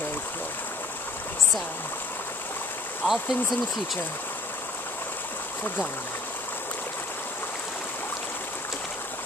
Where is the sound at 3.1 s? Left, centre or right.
Centre.